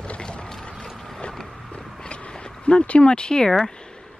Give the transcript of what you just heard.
Not too much here.